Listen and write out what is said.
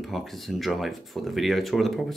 Parkinson Drive for the video tour of the property.